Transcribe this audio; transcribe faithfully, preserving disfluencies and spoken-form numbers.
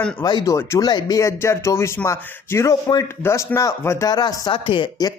વાયદો જુલાઈ બે હજાર ચોવીસમાં ઝીરો પોઈન્ટ દસના વધારા સાથે.